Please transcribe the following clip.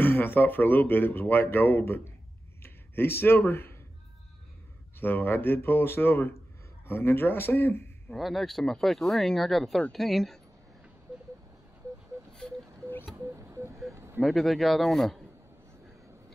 I thought for a little bit it was white gold, but he's silver. So I did pull a silver hunting in dry sand. Right next to my fake ring, I got a 13. Maybe they got on a